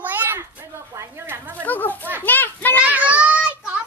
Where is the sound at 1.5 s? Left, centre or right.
Left.